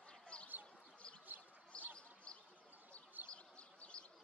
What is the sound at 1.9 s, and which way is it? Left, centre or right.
Bird, left.